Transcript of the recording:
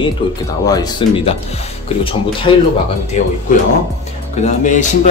또 이렇게 나와 있습니다. 그리고 전부 타일로 마감이 되어 있고요. 그 다음에 신발.